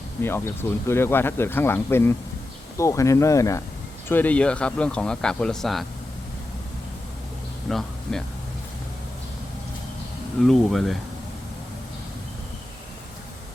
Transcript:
มีออกจากศูนย์คือเรียกว่าถ้าเกิดข้างหลังเป็น ตู้คอนเทนเนอร์เนี่ยช่วยได้เยอะครับเรื่องของอากาศพลศาสตร์ เนาะเนี่ย ลู่ไปเลย